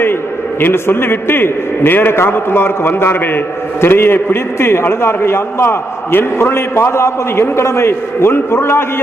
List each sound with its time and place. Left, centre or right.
0.6 s a man's voice: left